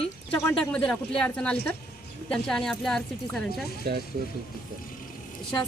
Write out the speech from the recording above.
कॉन्टॅक्टमध्ये राहा, कुठली अडचण आली तर त्यांच्या आणि आपल्या RCT सरांच्या.